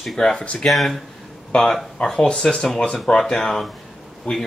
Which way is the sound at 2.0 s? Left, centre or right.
Centre.